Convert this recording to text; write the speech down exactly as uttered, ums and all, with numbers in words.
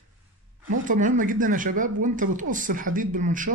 نقطة مهمة جدا يا شباب، وانت بتقص الحديد بالمنشار.